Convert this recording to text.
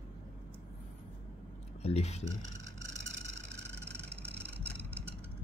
Alif ni.